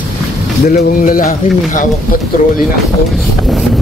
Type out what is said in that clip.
Dalawang lalaki may hawak pa trolley ng Coles.